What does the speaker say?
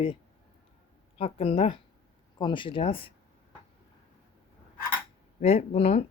Hakkında konuşacağız. Ve bunun